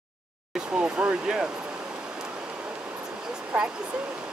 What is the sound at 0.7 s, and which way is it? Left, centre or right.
Speech, centre.